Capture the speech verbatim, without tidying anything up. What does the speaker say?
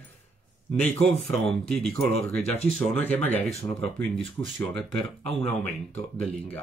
nei confronti di coloro che già ci sono e che magari sono proprio in discussione per un aumento dell'ingaggio.